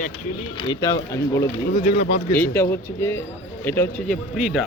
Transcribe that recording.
Actually এটা আমি বলে দিই, যেগুলো বাদ গেছে। এটা হচ্ছে যে প্রি।